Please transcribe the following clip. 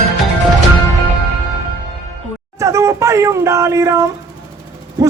చదువుపై ఉండాలి రామ్.